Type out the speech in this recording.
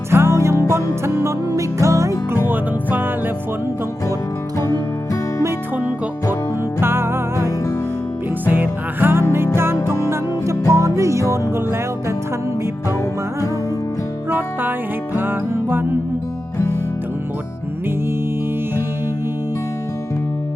เท้ายังบนถนนไม่เคยกลัวทั้งฟ้าและฝนต้องอดทน ไม่ทนก็อดตาย เพียงเศษอาหารในจานตรงนั้นจะป้อนหรือโยนก็แล้วแต่ท่านมีเป้าหมาย รอดตายให้ผ่านวัน ทั้งหมดนี้